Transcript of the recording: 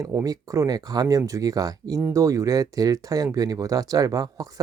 오미크론의 감염 주기가 인도 유래 델타형 변이보다 짧아 확산.